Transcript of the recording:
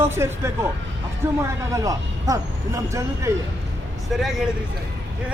ಸೇರಿಸ್ಬೇಕು. ಅಷ್ಟು ಮಾಡೋಕ್ಕಾಗಲ್ವಾ? ನಮ್ಮ ಜನರ ಕೈಲಿ. ಸರಿಯಾಗಿ ಹೇಳಿದ್ರಿ ಸರ್. ನೀವು.